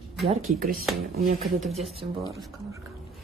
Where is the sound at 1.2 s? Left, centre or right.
Right.